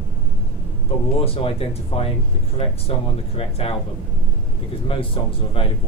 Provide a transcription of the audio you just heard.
But we're also identifying the correct song on the correct album, because most songs are available.